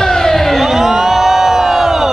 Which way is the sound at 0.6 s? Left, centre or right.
Centre.